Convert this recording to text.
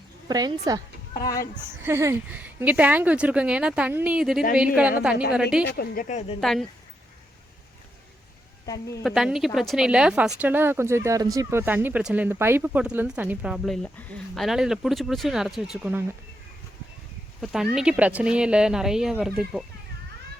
ஃப்ரெண்ட்ஸா? பிரான்ஸ். இங்கே டேங்க் வச்சுருக்கோங்க. ஏன்னா தண்ணி திடீர்னு வெயில் காலம்னா தண்ணி வராட்டி கொஞ்சம் இது தண்ணி. இப்போ தண்ணிக்கு பிரச்சனை இல்லை. ஃபஸ்ட்டெல்லாம் கொஞ்சம் இதாக இருந்துச்சு. இப்போ தண்ணி பிரச்சனை இல்லை. இந்த பைப்பு போட்டதுலேருந்து தண்ணி ப்ராப்ளம் இல்லை. அதனால் இதில் பிடிச்சி பிடிச்சி நிறச்சி வச்சுக்கோ நாங்கள். இப்போ தண்ணிக்கு பிரச்சனையே இல்லை, நிறைய வருது இப்போது.